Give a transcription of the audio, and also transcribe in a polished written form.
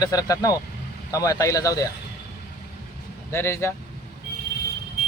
सरकतात ना हो. थांबा, ताईला जाऊ द्या. द्या रेस द्या.